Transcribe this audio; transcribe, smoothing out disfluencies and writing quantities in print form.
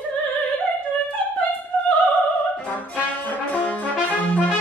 Angel trumpets blow.